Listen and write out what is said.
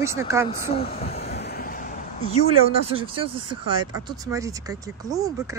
Обычно к концу июля у нас уже все засыхает. А тут смотрите, какие клумбы